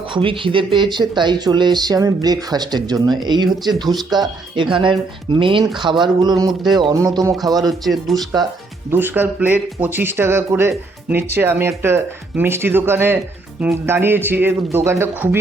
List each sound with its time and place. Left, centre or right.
0.1 s speech: right
6.5 s speech: centre
6.9 s speech: centre
7.6 s speech: centre